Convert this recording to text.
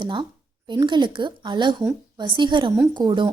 பெண்களுக்கு அழகும் வசீகரமும் கூடும்.